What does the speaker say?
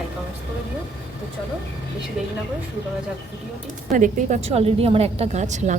Comments করে দিও। তো চলো বেশি দেরি না করে শুরু করা যাক ভিডিওটি। দেখতেই পাচ্ছ অলরেডি আমার একটা গাছ।